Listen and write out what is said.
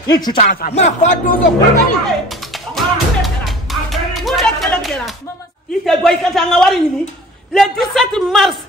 I cu ca sa. Ma fa donso Kulubali. Mun de kɛlɛ kɛra? I tɛ bɔ i ka taa n ka wari ɲini. Le 17 mars.